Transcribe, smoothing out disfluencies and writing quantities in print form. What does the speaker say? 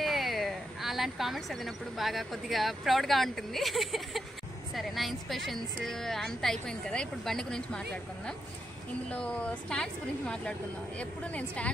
అలాంటి కామెంట్స్ చదివినప్పుడు బాగా కొద్దిగా ప్రౌడ్గా ఉంటుంది. సరే, నా ఇన్స్పిరేషన్స్ అంతా అయిపోయింది కదా, ఇప్పుడు బండి గురించి మాట్లాడుకుందాం. ఇందులో స్టాండ్స్ గురించి మాట్లాడుకుందాం. ఎప్పుడు నేను స్టాండ్